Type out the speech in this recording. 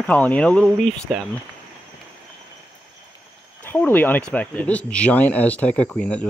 Colony and a little leaf stem. Totally unexpected. This giant Azteca queen that just